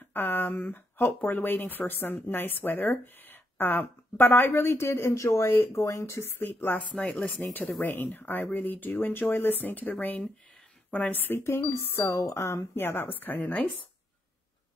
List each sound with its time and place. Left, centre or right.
0.1 s a woman's voice: left
5.8 s speech: left
6.3 s a woman's voice: left
7.0 s speech: left
7.8 s speech: left
11.7 s speech: left
12.7 s speech: left